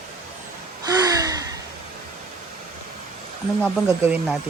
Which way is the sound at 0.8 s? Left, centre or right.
Centre.